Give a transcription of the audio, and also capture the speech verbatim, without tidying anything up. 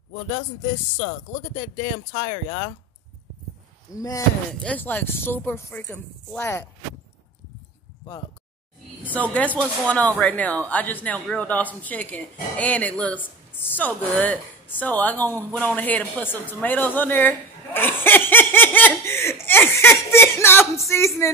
Well, doesn't this suck? Look at that damn tire, y'all. Man, it's like super freaking flat. Fuck. So guess what's going on right now? I just now grilled off some chicken and it looks so good. So I gonna went on ahead and put some tomatoes on there. And, and then I'm seasoning.